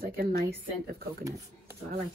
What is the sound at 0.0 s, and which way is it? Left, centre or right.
Speech, right.